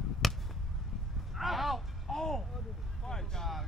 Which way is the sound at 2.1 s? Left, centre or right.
Centre.